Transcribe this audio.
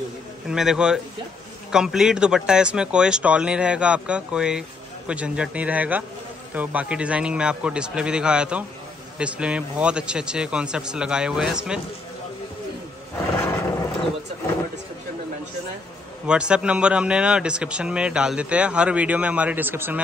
इनमें देखो कंप्लीट दुपट्टा है, इसमें कोई स्टॉल नहीं रहेगा आपका, कोई झंझट नहीं रहेगा। तो बाकी डिज़ाइनिंग मैं आपको डिस्प्ले भी दिखा देता हूँ। डिस्प्ले में बहुत अच्छे अच्छे कॉन्सेप्ट्स लगाए हुए हैं इसमें। तो WhatsApp number description में मेंशन है। व्हाट्सएप नंबर हमने ना डिस्क्रिप्शन में डाल देते हैं, हर वीडियो में हमारे डिस्क्रिप्शन में।